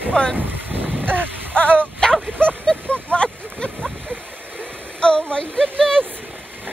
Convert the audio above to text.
One. Uh-oh. Oh my goodness.